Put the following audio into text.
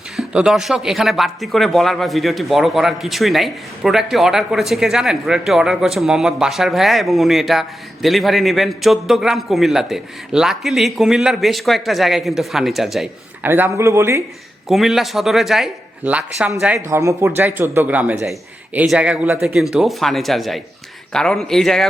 তো দর্শক, এখানে বাড়তি করে বলার বা ভিডিওটি বড় করার কিছুই নাই। প্রোডাক্টটি অর্ডার করেছে কে জানেন? প্রোডাক্টটি অর্ডার করেছে মোহাম্মদ বাশার ভাইয়া এবং উনি এটা ডেলিভারি নেবেন 14 গ্রাম কুমিল্লাতে। লাকিলি কুমিল্লার বেশ কয়েকটা জায়গায় কিন্তু ফার্নিচার যায়। আমি দামগুলো বলি, কুমিল্লা সদরে যাই, লাকসাম যাই, ধর্মপুর যাই, 14 গ্রামে যাই। এই জায়গাগুলোতে কিন্তু ফার্নিচার যায়, কারণ এই জায়গা।